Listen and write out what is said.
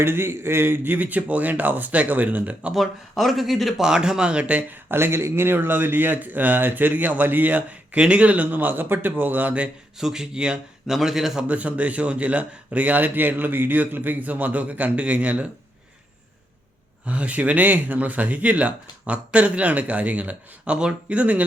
എഴുതി ജീവിച്ച് പോകേണ്ട അവസ്ഥയൊക്കെ വരുന്നുണ്ട്. അപ്പോൾ അവർക്കൊക്കെ ഇതൊരു പാഠമാകട്ടെ. അല്ലെങ്കിൽ ഇങ്ങനെയുള്ള വലിയ ചെറിയ വലിയ കെണികളിലൊന്നും അകപ്പെട്ട് പോകാതെ സൂക്ഷിക്കുക. നമ്മൾ ചില ശബ്ദ സന്ദേശവും ചില റിയാലിറ്റി ആയിട്ടുള്ള വീഡിയോ ക്ലിപ്പിങ്സും അതൊക്കെ കണ്ടു കഴിഞ്ഞാൽ ശിവനെ നമ്മൾ സഹിക്കില്ല, അത്തരത്തിലാണ് കാര്യങ്ങൾ. അപ്പോൾ ഇത് നിങ്ങൾ.